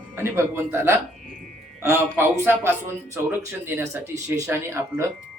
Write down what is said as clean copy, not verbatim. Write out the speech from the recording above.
आणि भगवंताला पावसापासून संरक्षण देण्यासाठी शेषाने आपलं.